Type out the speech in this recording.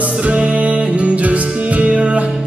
Strangers here.